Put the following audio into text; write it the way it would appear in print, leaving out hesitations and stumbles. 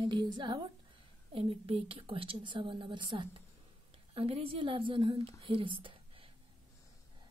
His out. اَمِکۍ بیٚیہِ کینٛہہ کوسچن۔ سوال نمبر 7، انگریزی لفظن ہُنٛد فہرست۔